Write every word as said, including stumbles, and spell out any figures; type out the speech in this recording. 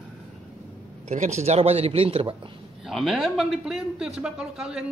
Tapi kan sejarah banyak dipelintir, Pak. Ya memang dipelintir, sebab kalau kalian